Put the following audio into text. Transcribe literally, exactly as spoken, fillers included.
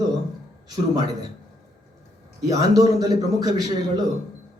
ಶುರು ಮಾಡಿದೆ. ಈ ಆಂದೋಲನದಲ್ಲಿ ಪ್ರಮುಖ ವಿಷಯಗಳು.